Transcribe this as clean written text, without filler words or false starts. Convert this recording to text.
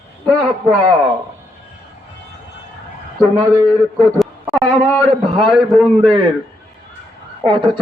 বাবা, তোমাদের কথা আমার ভাই বোনদের অথচ।